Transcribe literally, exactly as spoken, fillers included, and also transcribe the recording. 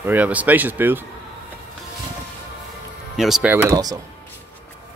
Where you have a spacious boot. You have a spare wheel also.